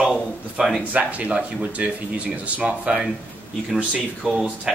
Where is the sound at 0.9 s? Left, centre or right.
Centre.